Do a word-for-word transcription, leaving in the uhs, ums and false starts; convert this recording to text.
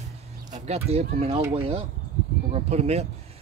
I've got the implement all the way up. We're gonna put them up.